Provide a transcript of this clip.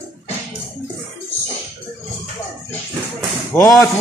Вот.